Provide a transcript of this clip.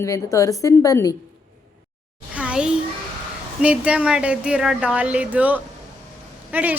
ಅಂತ ತೋರಿಸ್ತೀನಿ ಬನ್ನಿ. ಹಾಯ್, ನಿದ್ದೆ ಮಾಡಿದ್ದಿರೋ ಡಾಲ್ ಇದು ನೋಡಿ.